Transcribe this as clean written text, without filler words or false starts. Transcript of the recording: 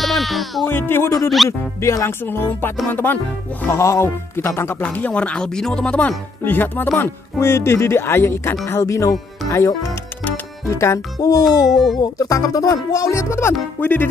Teman. Wih, waduh, dia langsung lompat teman-teman. Wow, kita tangkap lagi yang warna albino teman-teman. Lihat teman-teman. Wih, ayo ikan albino. Ayo ikan. Wow, tertangkap teman-teman. Wow, lihat teman-teman. Wih,